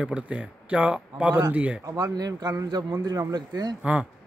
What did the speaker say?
पड़ते हैं, क्या पाबंदी है? हमारे नियम कानून जब मंदिर में हम लगते हैं, हाँ।